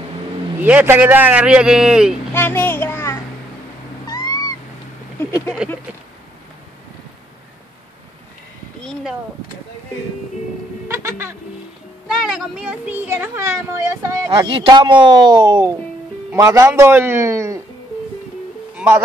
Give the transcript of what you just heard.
Y esta que está acá arriba, ¿quién es? La negra. Lindo. Dale, conmigo sí, que nos vamos. Yo soy aquí. Aquí estamos matando el.